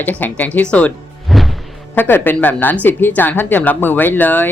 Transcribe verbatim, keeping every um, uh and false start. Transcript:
จะแข็งแกร่งที่สุด ถ้าเกิดเป็นแบบนั้นศิษย์พี่จางท่านเตรียมรับมือไว้เลย